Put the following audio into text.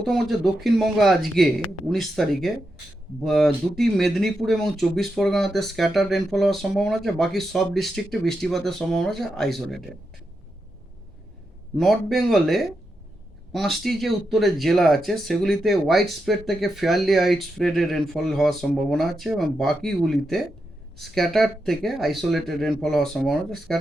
প্রথম হচ্ছে দক্ষিণবঙ্গ আজকে 19 তারিখে দুটি মেদিনীপুর এবং 24 পরগনাতে স্ক্যাটার রেনফল হওয়ার সম্ভাবনা আছে, বাকি সব ডিস্ট্রিক্টে বৃষ্টিপাতের সম্ভাবনা আছে আইসোলেটেড। নর্থ বেঙ্গলে 5টি যে উত্তরের জেলা আছে সেগুলিতে হোয়াইট স্প্রেড থেকে ফেয়ারলি হোয়াইট স্প্রেডের রেনফল হওয়ার সম্ভাবনা আছে এবং বাকিগুলিতে স্ক্যাটার থেকে আইসোলেটেড রেনফল হওয়ার সম্ভাবনা আছে।